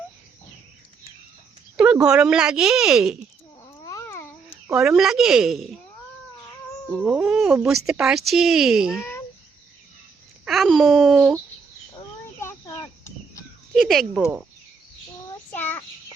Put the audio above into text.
তোমার গরম লাগে? গরম লাগে? ও, বুঝতে পারছি। আম্মু, কি দেখবো?